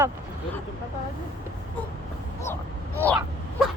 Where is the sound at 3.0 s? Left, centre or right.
Centre.